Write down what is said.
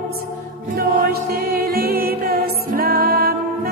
Durch die Liebesflamme.